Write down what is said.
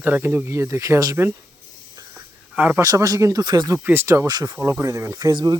তারা কিন্তু গিয়ে দেখে আসবেন। আর পাশাপাশি কিন্তু ফেসবুক পেজটা অবশ্যই ফলো করে দেবেন। ফেসবুক।